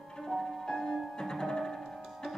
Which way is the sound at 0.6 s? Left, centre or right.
Centre.